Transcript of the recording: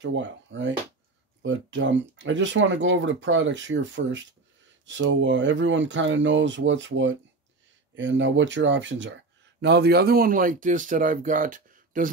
While, right? But I just want to go over the products here first, so everyone kind of knows what's what and what your options are. Now, the other one like this that I've got does